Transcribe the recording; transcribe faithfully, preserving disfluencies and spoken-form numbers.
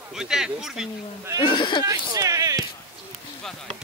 Wojtek, kurwi! Uważaj.